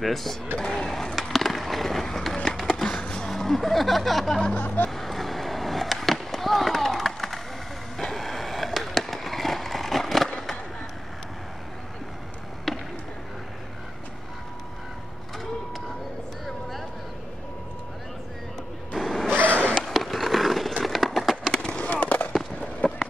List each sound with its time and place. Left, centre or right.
0.0 s speech: centre
0.8 s skateboard: centre
3.3 s speech: centre
4.6 s speech: left
4.9 s skateboard: centre
12.7 s a sound: centre
18.9 s vehicle: centre
19.3 s sniff: right
19.9 s a sound: centre
21.5 s skateboard: left
22.6 s a sound: left